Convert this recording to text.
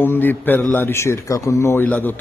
Fondi per la ricerca. Con noi la dottoressa.